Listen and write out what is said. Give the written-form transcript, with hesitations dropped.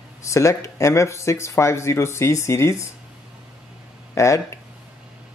Select MF650C series, add.